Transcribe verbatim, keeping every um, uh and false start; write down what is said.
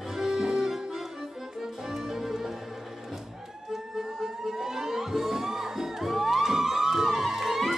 (no speech)